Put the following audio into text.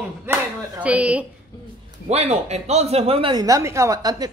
Sí. Bueno, entonces fue una dinámica bastante.